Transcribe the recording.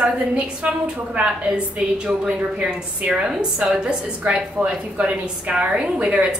So the next one we'll talk about is the Dual Blend Repairing Serum. So this is great for if you've got any scarring, whether it's